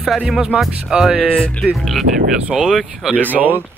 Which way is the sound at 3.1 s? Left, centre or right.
Right.